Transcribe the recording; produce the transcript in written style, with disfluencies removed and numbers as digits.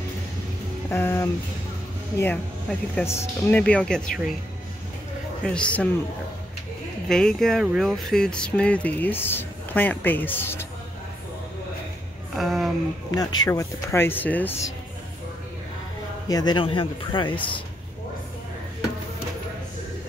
Yeah, I think that's, maybe I'll get three. There's some Vega Real Food Smoothies, plant-based. Not sure what the price is. Yeah, they don't have the price.